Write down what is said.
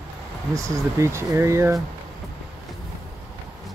This is the beach area.